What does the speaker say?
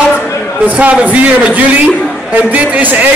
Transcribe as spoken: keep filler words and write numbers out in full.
Dat gaan we vieren met jullie. En dit is